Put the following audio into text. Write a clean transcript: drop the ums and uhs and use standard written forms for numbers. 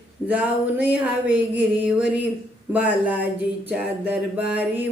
जाऊन यावे गिरीवरी बालाजीच्या दरबारी.